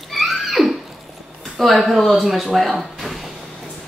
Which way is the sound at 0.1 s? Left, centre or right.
Centre.